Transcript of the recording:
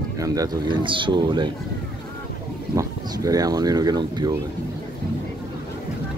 È andato via il sole, ma speriamo almeno che non piove.